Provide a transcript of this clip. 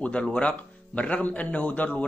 ودار الوراق، بالرغم من انه دار.